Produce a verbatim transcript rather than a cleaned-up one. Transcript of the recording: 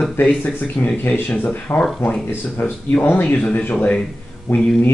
The basics of communications, a PowerPoint is supposed, you only use a visual aid when you need.